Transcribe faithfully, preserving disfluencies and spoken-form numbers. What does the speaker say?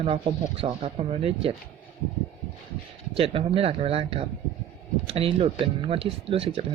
ธันวาคมหกสองครับคำนวณได้เจ็ด เจ็ดมาพบในหลักหน่วยล่างครับ อันนี้หลุดเป็นงวดที่รู้สึกจะเป็น